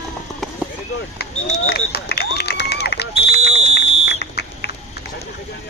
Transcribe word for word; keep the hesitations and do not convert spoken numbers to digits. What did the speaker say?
Very good.